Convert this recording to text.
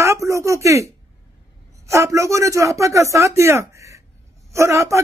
आप लोगों ने जो आपा का साथ दिया और आपा।